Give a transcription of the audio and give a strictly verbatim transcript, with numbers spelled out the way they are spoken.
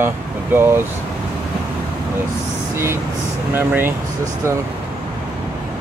The doors, the seats, memory system.